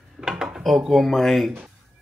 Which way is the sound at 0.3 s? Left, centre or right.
Centre.